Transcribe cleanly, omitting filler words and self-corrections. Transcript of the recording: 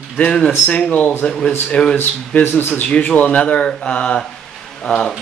Then in the singles, it was business as usual. Another.